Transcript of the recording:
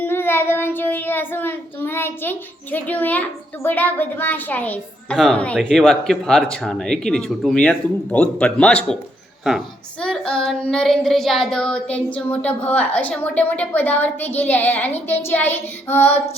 जाधवांचे वडील असं म्हणायचे, "छोटू मिया, तू बडा बदमाश आहेस," असं म्हणायचे. तर हे वाक्य फार छान आहे की नाही? छोटू मिया, तुम बहुत बदमाश हो. हां. सर, नरेंद्र जाधव, त्यांचं मोठा भाऊ, अशा मोठ्या मोठ्या पदावर ते गेले आहे आणि त्यांची आई.